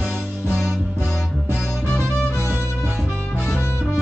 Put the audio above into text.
(no speech)